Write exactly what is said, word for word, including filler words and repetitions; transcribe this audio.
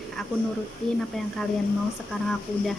Aku nurutin apa yang kalian mau. Sekarang aku udah.